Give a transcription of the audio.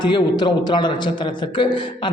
உத்திரம் உத்திராட நட்சத்திரத்துக்கு.